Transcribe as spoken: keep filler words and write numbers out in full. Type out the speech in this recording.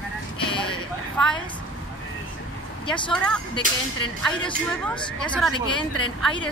eh, FAES. Ya es hora de que entren aires nuevos, ya es hora de que entren aires.